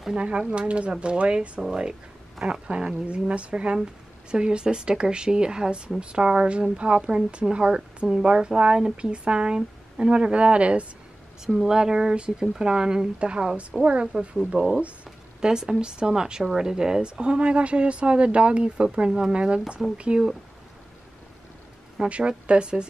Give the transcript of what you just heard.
And I have mine as a boy, so like I don't plan on using this for him. So here's the sticker sheet. It has some stars and paw prints and hearts and butterfly and a peace sign and whatever that is. Some letters you can put on the house or the food bowls. This, I'm still not sure what it is. Oh my gosh, I just saw the doggy footprints on there. That's so cute. Not sure what this is.